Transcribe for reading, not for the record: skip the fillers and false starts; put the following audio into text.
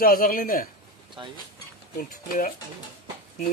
जाजागोनलै ने? जायो। बल थुख्राया।